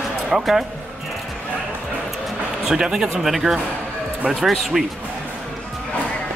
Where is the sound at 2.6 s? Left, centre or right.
Centre.